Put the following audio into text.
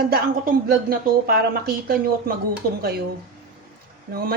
Tandaan ko tong vlog na to para makita nyo at magutom kayo. No,